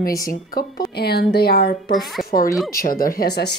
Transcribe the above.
Amazing couple, and they are perfect for each other. As I